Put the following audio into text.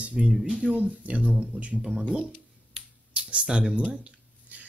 Видео, и оно вам очень помогло. Ставим лайки.